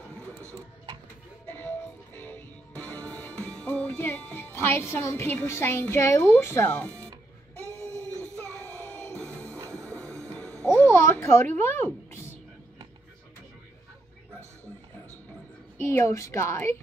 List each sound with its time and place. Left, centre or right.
1.5 s music: left
6.4 s a woman's voice: left
6.8 s speech: left
7.9 s music: left
11.0 s a sound: left
15.8 s a woman's voice: left